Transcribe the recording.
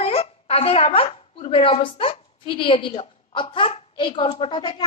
হয়ে তাদের আবার পূর্বের অবস্থা ফিরিয়ে দিল। অর্থাৎ এই গল্পটা থেকে।